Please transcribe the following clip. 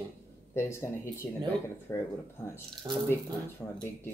That is going to hit you in the back of the throat with a punch. A big punch from a big dude.